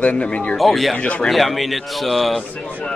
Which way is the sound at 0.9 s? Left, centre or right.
Left.